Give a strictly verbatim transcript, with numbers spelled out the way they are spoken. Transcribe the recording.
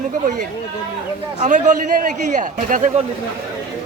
মুখে বইয়ে আমি গলি নে রেখে ইয়া আমার কাছে গলি।